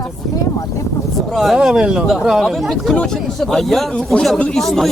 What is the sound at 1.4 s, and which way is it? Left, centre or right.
Speech, centre.